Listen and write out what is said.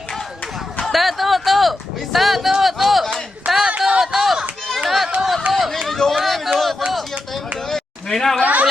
เตอร์ตู้ตู้เตอร์ตู้ตู้เตอร์ตู้ตู้เตอร์ตู้ตู้ นี่ไปดูนี่ไปดูคนเชียร์เต็มเลย เงยหน้าไว้